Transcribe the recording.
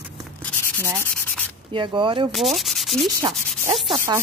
né? E agora eu vou lixar. Essa parte.